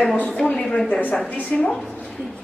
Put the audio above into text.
Tenemos un libro interesantísimo.